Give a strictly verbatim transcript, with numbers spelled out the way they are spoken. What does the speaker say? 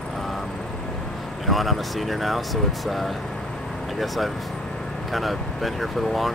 Um, you know, and I'm a senior now, so it's uh, I guess I've kind of been here for the long